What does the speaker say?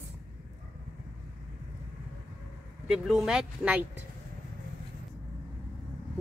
They bloom at night.